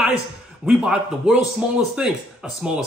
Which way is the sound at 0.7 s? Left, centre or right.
Centre.